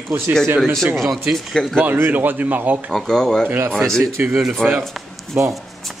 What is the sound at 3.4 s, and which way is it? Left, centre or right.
Speech, right.